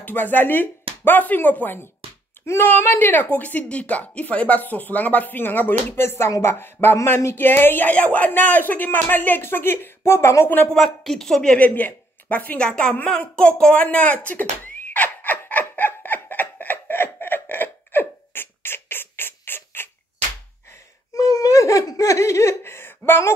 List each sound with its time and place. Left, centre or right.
0.0 s a woman's voice: left
10.7 s speech: centre
11.5 s speech: left
12.6 s speech: centre
13.8 s a sound: left
21.1 s laughter: left